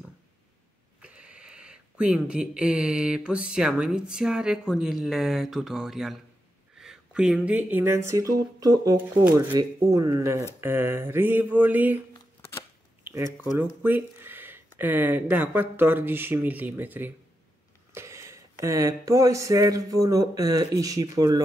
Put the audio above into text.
Quindi possiamo iniziare con il tutorial. Quindi innanzitutto occorre un rivoli, eccolo qui, da 14 mm. Poi servono i cipollotti.